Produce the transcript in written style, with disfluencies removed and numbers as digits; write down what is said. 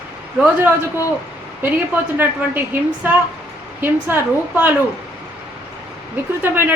రోజు రోజుకు పెరిగిపోతున్నటువంటి హింస రూపాలు, వికృతమైన.